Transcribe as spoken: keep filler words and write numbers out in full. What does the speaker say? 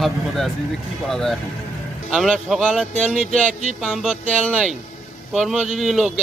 বিপদে আছি যে কি করা যায় এখন। আমরা সকালে তেল নিতে যাচ্ছি, পাম্পের তেল নাই। কর্মজীবী লোক।